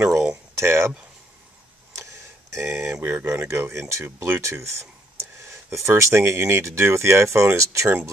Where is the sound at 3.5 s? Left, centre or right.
Right.